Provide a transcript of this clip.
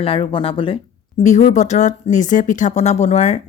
লাড়ু বনাবলৈ। বিহুৰ বতৰত নিজে পিঠা পনা বনোৱাৰ।